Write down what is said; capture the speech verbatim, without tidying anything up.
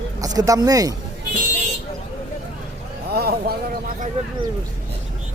আজকে দাম নেই।